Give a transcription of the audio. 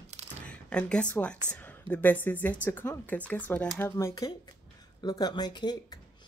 And guess what? The best is yet to come, because guess what? I have my cake. Look at my cake.